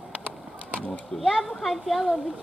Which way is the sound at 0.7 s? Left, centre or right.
Left.